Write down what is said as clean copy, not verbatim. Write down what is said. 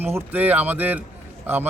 মুহূর্তে আমাদের।